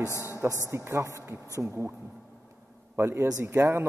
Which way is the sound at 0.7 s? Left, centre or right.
Right.